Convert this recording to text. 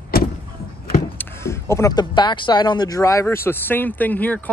Open up the back side on the driver. So same thing here.